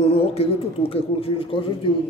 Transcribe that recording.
No, queda tot el que col·lecciones coses, diu.